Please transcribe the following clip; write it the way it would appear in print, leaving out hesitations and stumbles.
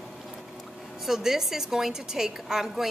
So this is going to take, I'm going